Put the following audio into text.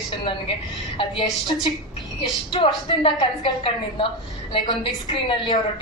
ನನಗೆ ಅದು ಎಷ್ಟು ವರ್ಷದಿಂದ ಕನ್ಸ್ಗಳು ಕಂಡಿದ್ನೋ, ಲೈಕ್ ಒಂದು ಬಿಗ್ ಸ್ಕ್ರೀನ್ ಅಲ್ಲಿ ಅವರು.